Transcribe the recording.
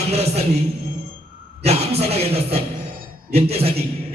आमदार असताना ज्या आमसभा घेत असतात जनतेसाठी.